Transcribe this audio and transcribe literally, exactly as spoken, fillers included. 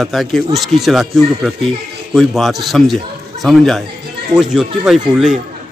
था कि उसकी चालाकियों के प्रति कोई बात समझे समझ आए। उस ज्योतिबाई फूले।